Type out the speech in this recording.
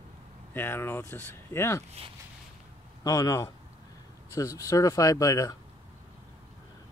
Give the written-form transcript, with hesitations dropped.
Yeah, I don't know if this, yeah. Oh no. It says certified by the